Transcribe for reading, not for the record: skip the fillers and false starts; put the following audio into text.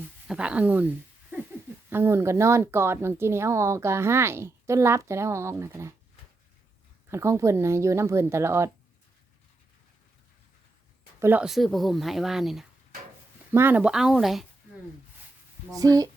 หน้าผากองุ่น องุ่นก็นอนกอดเมื่อกี้นี่เอาออกก็ให้จนรับจะได้เอาออกนะก็ได้ คันของเพิ่นนะอยู่น้ำเพิ่นตลอด ไปเลาะซื้อผ้าห่มให้ว่านนี่นะ มาน่ะบ่เอาเลย สิ